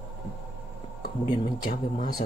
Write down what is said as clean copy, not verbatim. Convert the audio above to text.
Kemudian mencapai masa